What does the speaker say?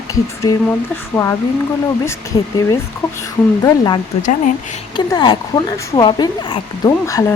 খিচুড়ির মধ্যে সোয়াবিনগুলো বেশ খেতে বেশ খুব সুন্দর লাগতো জানেন, কিন্তু এখন আর সোয়াবিন একদম ভালো।